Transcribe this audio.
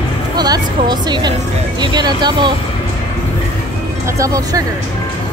Oh, that's cool. So you get a double trigger.